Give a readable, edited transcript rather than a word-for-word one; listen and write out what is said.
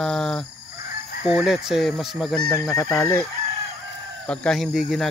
Pullets, eh, mas magandang nakatali. Pagka hindi